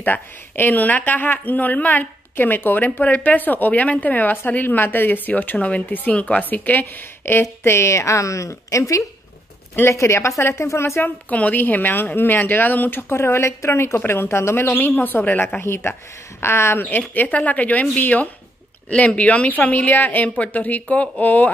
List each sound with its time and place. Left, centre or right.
0.0 s speech: left
7.6 s a woman's voice: left
9.8 s speech: left
11.0 s a woman's voice: left
13.1 s a woman's voice: left
15.6 s speech: left
17.1 s speech: left